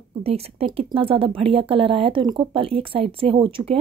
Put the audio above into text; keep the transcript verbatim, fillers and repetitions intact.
देख सकते हैं कितना ज़्यादा बढ़िया कलर आया है। तो इनको पल एक साइड से हो चुके हैं।